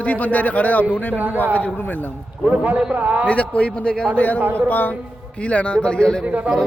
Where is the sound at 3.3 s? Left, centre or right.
Left.